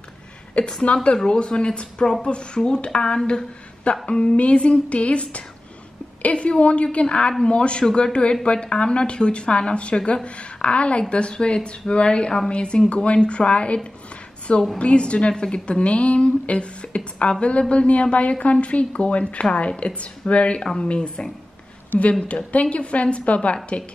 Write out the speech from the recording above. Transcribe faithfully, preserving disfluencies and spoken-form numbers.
It's not the rose one, it's proper fruit and the amazing taste. If you want, you can add more sugar to it, but I'm not huge fan of sugar. I like this way. It's very amazing. Go and try it. So please do not forget the name. If it's available nearby your country, go and try it. It's very amazing. Vimto. Thank you friends. Bye bye. Take care.